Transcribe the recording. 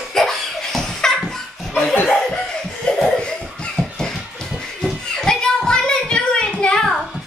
Like this. I don't want to do it now.